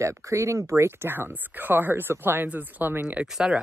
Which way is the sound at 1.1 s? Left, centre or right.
Right.